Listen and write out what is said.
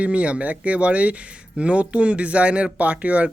Premium, একেবারেই নতুন ডিজাইনের পার্টি ওয়্যার।